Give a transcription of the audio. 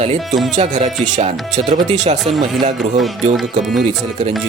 आले तुमच्या घराची शान, छत्रपती शासन महिला गृह उद्योग, कबनूर, इचलकरंजी.